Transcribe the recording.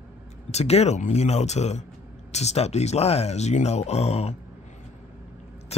To get them, you know, to stop these lies, you know, to